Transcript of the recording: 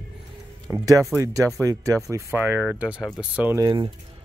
Definitely, definitely, definitely fire. It does have the sewn in.